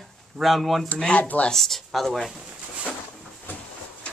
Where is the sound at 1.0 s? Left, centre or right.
Left.